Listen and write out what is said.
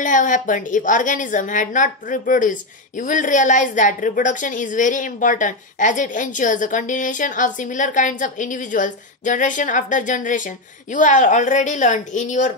Have happened if organism had not reproduced. You will realize that reproduction is very important as it ensures the continuation of similar kinds of individuals generation after generation. You have already learned in your